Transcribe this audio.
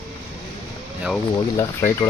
ಯಾವಾಗೂ ಹೋಗಿಲ್ಲ ಫ್ಲೈಟ್.